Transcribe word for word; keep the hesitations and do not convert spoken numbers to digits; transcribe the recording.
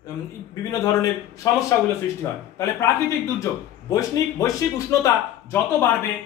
বিভিন্ন ধরনের সমস্যাগুলো সৃষ্টি হয়। তাহলে প্রাকৃতিক দুর্যোগ, বৈশ্বিক বৈশ্বিক উষ্ণতা যত বাড়বে।